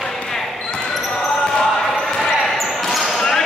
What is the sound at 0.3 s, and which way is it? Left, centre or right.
Basketball bounce, centre.